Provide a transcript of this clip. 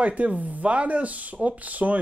Vai ter várias opções.